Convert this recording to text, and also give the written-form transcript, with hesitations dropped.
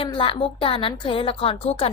มและมุกดานั้นเคยเล่นละครคู่กัน